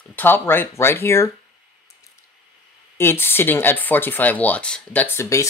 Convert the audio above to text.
Top right, right here, it's sitting at 45 watts. That's the base